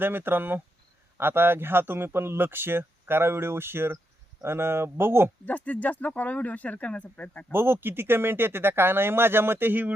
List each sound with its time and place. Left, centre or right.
0.0 s a man's voice: right
5.5 s speech: left
7.5 s a man's voice: right